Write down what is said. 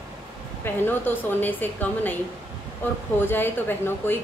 पहनो तो सोने से कम नहीं और खो जाए तो बहनों कोई।